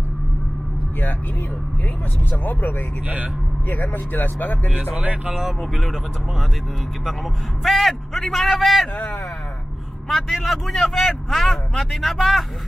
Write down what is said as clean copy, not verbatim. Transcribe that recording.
Ya ini masih bisa ngobrol kayak kita. Iya. Iya kan, masih jelas banget kan kita Iya, soalnya ngomong. Kalau mobilnya udah kenceng banget itu kita ngomong, "Ven, lu di mana, Ven? Nah, Matiin lagunya, Ven." Hah? Matiin apa?